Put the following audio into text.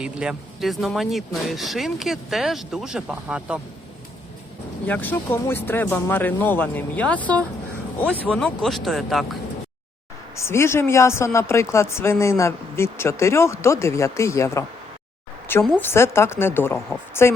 Лідлі. Різноманітної шинки теж дуже багато. Якщо комусь треба мариноване м'ясо, ось воно коштує так. Свіже м'ясо, наприклад, свинина, від 4 до 9 євро. Чому все так недорого? В цей